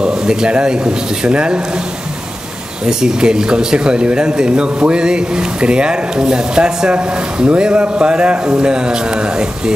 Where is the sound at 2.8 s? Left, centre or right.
Centre.